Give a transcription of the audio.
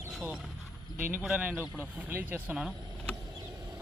So దీన్ని కూడా నేను ఇప్పుడు రిలీజ్ చేస్తున్నాను.